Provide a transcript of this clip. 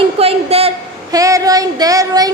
Going there, here rowing, there rowing.